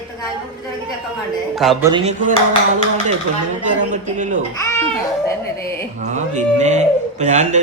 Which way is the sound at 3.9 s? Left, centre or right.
Right.